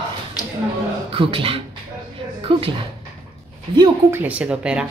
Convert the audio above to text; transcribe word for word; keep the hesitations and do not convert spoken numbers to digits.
Κούκλα. Κούκλα. Δύο κούκλες εδώ πέρα.